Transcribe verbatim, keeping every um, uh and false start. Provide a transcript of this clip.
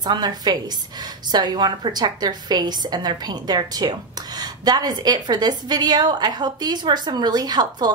It's on their face. So you want to protect their face and their paint there too. That is it for this video. I hope these were some really helpful